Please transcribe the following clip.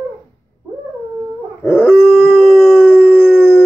(no speech)